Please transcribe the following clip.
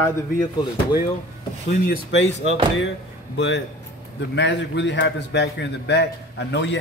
The vehicle as well. Plenty of space up there, but the magic really happens back here in the back. I know you